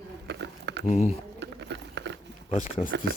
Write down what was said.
Başkan.